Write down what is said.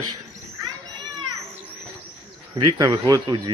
Вікна виходять у двір.